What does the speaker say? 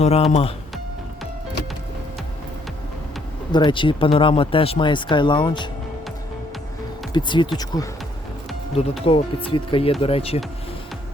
Панорама. До речі, панорама теж має Sky Lounge підсвіточку. Додаткова підсвітка є, до речі.